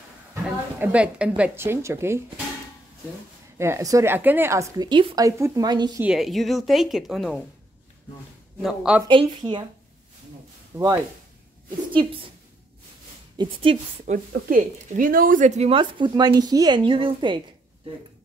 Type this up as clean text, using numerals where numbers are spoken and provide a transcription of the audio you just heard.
And bad change, okay? Yeah, sorry, can I ask you, if I put money here, you will take it or no? No. No, of if here. No. Why? It's tips. It's tips. Okay, we know that we must put money here and you will take. Take.